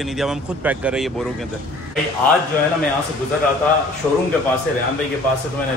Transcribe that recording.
नहीं दिया, अब हम खुद पैक कर रहे हैं ये बोरों के अंदर। भाई आज जो है ना मैं यहाँ से गुजर रहा था शोरूम के पास से, रेहान भाई के पास से, तो मैंने।